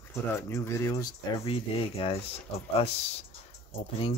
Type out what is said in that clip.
Put out new videos every day, guys, of us opening.